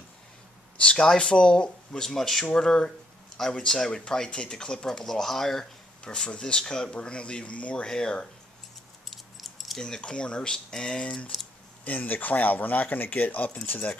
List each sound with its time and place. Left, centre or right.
0.7 s speech: centre
2.0 s speech: centre
6.0 s speech: centre
9.1 s keys jangling: centre
9.8 s speech: centre
11.8 s speech: left